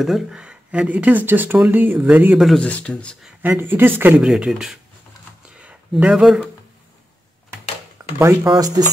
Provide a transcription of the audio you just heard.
And it is just only variable resistance and it is calibrated. Never bypass this.